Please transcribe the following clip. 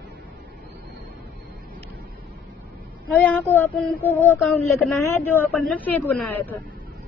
अब यहाँ को अपन को वो अकाउंट लिखना है जो अपन ने फेक बनाया था।